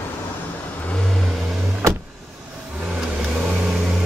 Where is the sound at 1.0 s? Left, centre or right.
Centre.